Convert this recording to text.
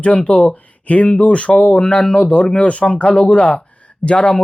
পর্যন্ত হিন্দু সহ অন্যান্য ধর্মীয় সংখ্যালঘুরা যারা।